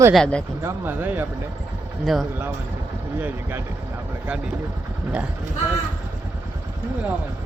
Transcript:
બધા બાકી. ગામમાં જઈએ આપણે. જો. લાવવાનું છે, લઈ આવીએ ગાડી, આપણે ગાડી લે. શું લાવવાનું?